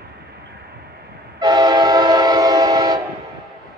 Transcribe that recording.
(no speech)